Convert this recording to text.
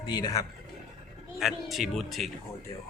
ดีนะครับ At T Boutique Hotel.